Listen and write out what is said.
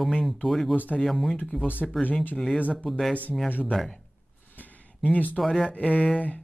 Mentor e gostaria muito que você, por gentileza, pudesse me ajudar. Minha história é